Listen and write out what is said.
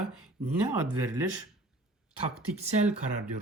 Ne ad verilir? Taktiksel karar diyoruz.